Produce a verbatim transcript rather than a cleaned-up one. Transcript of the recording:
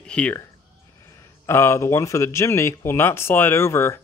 here. Uh, the one for the Jimny will not slide over.